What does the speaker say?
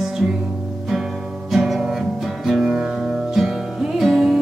Dream.